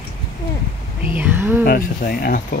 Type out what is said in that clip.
Ayan. That's the thing, apple.